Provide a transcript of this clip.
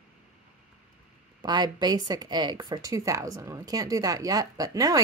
Buy basic egg for 2,000. Well, I can't do that yet, but now I